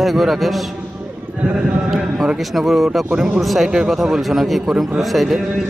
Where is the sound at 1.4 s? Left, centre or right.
Centre.